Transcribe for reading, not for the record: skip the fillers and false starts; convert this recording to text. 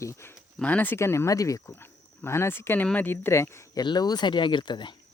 ಮಾನಸಿಕ ನೆಮ್ಮದಿ ಬೇಕು. ಮಾನಸಿಕ ನೆಮ್ಮದಿ ಇದ್ದರೆ ಎಲ್ಲವೂ ಸರಿಯಾಗಿರ್ತದೆ.